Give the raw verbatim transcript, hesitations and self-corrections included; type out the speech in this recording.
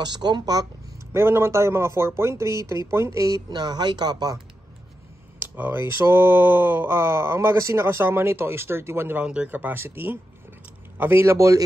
Compact. Meron naman tayo mga four point three, three point eight na high kappa. Okay, so uh, ang magazine na kasama nito is thirty-one rounder capacity. Available.